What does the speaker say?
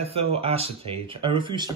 Ethyl acetate. I refuse to